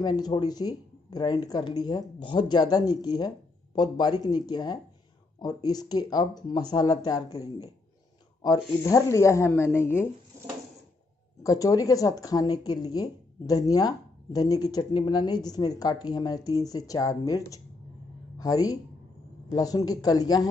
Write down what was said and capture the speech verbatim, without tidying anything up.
मैंने थोड़ी सी ग्राइंड कर ली है, बहुत ज़्यादा नहीं की है, बहुत बारीक नहीं किया है। और इसके अब मसाला तैयार करेंगे। और इधर लिया है मैंने ये कचौरी के साथ खाने के लिए धनिया, धनिया की चटनी बनानी है, जिसमें काटी है मैंने तीन से चार मिर्च, हरी लहसुन की कलियां हैं।